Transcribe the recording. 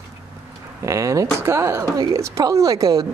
And it's got, like, it's probably like a